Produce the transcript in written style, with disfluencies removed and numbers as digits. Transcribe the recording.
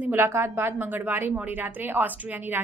મુલાકાત બાદ મંગળવારે મોડી રાત્રે ઓસ્ટ્રિયાની.